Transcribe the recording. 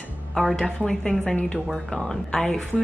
are definitely things I need to work on. I flew